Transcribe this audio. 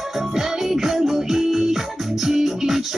再看我一眼，记忆。